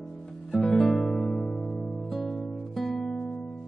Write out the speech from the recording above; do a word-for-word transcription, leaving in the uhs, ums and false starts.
(no speech)